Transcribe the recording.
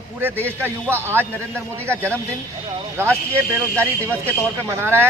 पूरे देश का युवा आज नरेंद्र मोदी का जन्मदिन राष्ट्रीय बेरोजगारी दिवस के तौर पर मना रहा है।